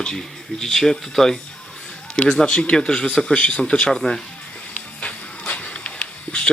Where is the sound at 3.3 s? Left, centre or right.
Left.